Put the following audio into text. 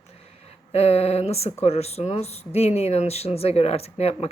Nasıl korursunuz? Dini inanışınıza göre artık ne yapmak